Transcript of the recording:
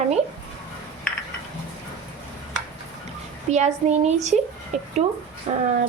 আমি পেঁয়াজ নিয়ে নিয়েছি, একটু।